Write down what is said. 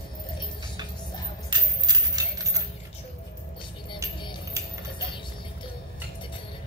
But it was you, so I was with it. Let me tell you the truth, wish we never did it. 'Cause I usually do. Stick to the